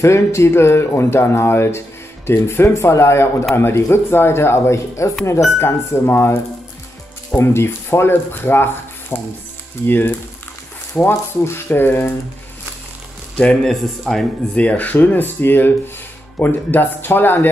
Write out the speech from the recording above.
Filmtitel und dann halt den Filmverleiher und einmal die Rückseite. Aber ich öffne das Ganze mal, um die volle Pracht vom Stil vorzustellen, denn es ist ein sehr schönes Stil. Und das Tolle an der